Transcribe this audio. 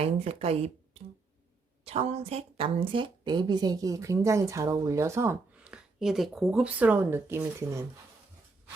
와인색과 이 청색, 남색, 네이비색이 굉장히 잘 어울려서 이게 되게 고급스러운 느낌이 드는.